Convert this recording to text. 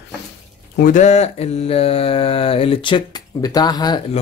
وده ال check بتاعها اللي.